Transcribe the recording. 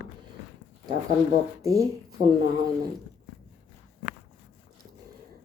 তখন ভক্তি পূর্ণ হয় নাই।